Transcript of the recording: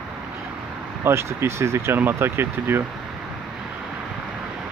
Açlık, işsizlik canıma tak etti diyor.